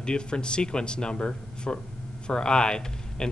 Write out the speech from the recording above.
Different sequence number for I, and